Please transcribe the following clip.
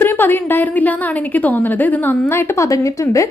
ഇത്രയും പതി ഉണ്ടായിരുന്നില്ല എന്നാണ് എനിക്ക് തോന്നുന്നത്. ഇത് നന്നായിട്ട് പതഞ്ഞിട്ടുണ്ട്.